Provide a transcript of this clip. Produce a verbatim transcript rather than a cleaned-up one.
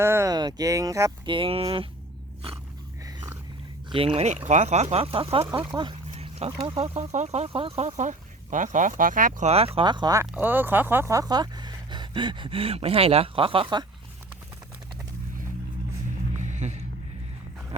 อ เก่งครับเก่ง เก่งมานี่ขอขอขอขอขอขอขอขอขอขอขอขอขอขอขอขอขอขอขอครับขอขอขอเออขอขอขอขอ ไม่ให้เหรอขอขอขอ